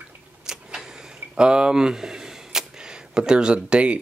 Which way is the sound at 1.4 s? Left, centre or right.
Centre.